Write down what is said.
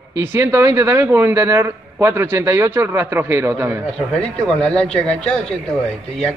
Y 120 también con un Tener 488 el rastrojero también. El rastrojerito con la lancha enganchada, 120. Y